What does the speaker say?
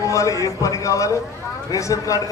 పోవాలి, ఏం పని కావాలి, రేషన్ కార్డు.